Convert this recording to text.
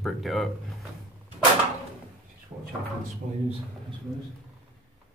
Bricked it up. Just watch out for the spiders, I suppose.